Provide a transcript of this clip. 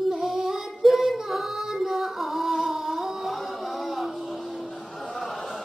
मैं अदना न आई।